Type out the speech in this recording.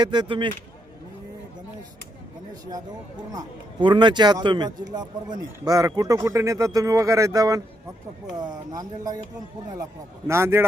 येते तुम्ही? मी गणेश गणेश यादव, पूर्णा. पूर्णचे आहात तुम्ही? तालुका, जिल्हा परभणी. बरं, कुठं कुठं नेता तुम्ही वगैरे दावण? फक्त नांदेडला येतो आणि पूर्णाला प्रॉपर. नांदेड.